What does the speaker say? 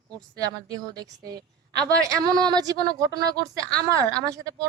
করছে, আমার দেহ দেখছে। আবার এমনও আমার জীবনে ঘটনা ঘটছে, আমার সাথে।